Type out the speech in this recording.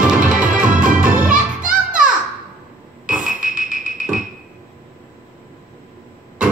200コンボ。